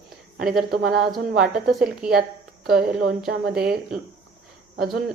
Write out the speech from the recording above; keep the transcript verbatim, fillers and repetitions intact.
आणि जर तुम्हाला अजून वाटत असेल की यात क लोणच्यामध्ये अजून.